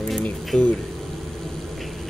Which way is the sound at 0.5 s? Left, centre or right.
Centre.